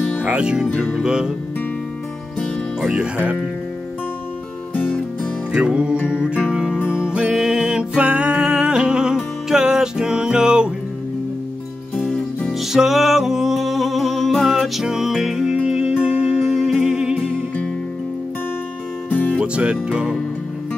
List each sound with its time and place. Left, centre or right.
0.2 s speech: right
1.0 s music: centre
5.5 s music: right
12.4 s music: centre
19.0 s music: left
19.4 s music: right